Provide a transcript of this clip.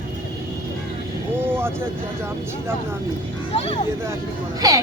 ও আচ্ছা আচ্ছা আচ্ছা, আমি ছিলাম না, আমি ইয়েতে। হ্যাঁ।